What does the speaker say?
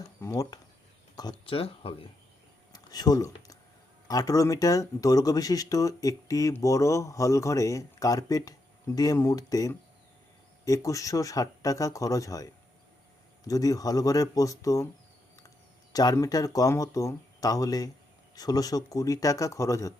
মোট খরচা হবে। 16, 18 মিটার দৈর্ঘ্য বিশিষ্ট একটি বড় হলঘরে কার্পেট দিয়ে মুড়তে 2160 টাকা খরচ হয়। যদি হলঘরের প্রস্থ 4 মিটার কম হতো, তাহলে 1620 টাকা খরচ হতো।